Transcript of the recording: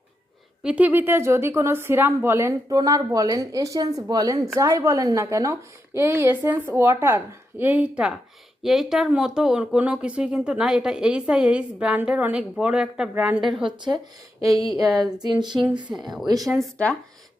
পৃথিবীতে যদি কোনো সিরাম বলেন, টোনার বলেন, এসেন্স বলেন, যাই বলেন না কেন, এই এসেন্স ওয়াটার এইটার মতো কোনো কিছুই কিন্তু না। এটা HIH ব্র্যান্ডের, অনেক বড় একটা ব্র্যান্ডের হচ্ছে এই জিনসিং এসেন্সটা।